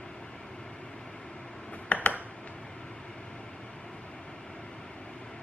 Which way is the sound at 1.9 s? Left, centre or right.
Left.